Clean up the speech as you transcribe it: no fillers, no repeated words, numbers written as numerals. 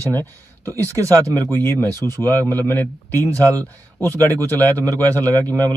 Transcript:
है। तो इसके साथ मेरे को ये महसूस हुआ, मतलब मैंने 3 साल उस गाड़ी को चलाया तो मेरे को ऐसा लगा कि मैं।